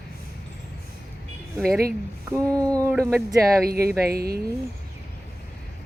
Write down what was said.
Very good, મજા આવી ગઈ ભાઈ.